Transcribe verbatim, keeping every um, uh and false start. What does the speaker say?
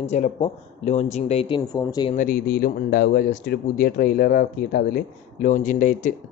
ചിലപ്പോൾ launching date inform ചെയ്യുന്ന രീതിയിലും ഉണ്ടാവുക. ജസ്റ്റ് ഒരു പുതിയ ട്രെയിലർ ഇറക്കിയിട്ട് അതിൽ ലോഞ്ചിങ് ഡേറ്റ്.